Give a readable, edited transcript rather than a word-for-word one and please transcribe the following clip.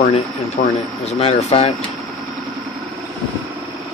Print it and print it. As a matter of fact,